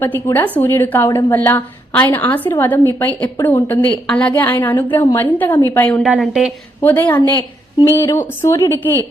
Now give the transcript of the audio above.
కూడా సూర్యుడు కావడం వల్ల ఆయన ఆశీర్వాదం మీపై ఎప్పుడూ ఉంటుంది. అలాగే ఆయన అనుగ్రహం మరింతగా మీపై ఉండాలంటే ఉదయాన్నే మీరు సూర్యుడికి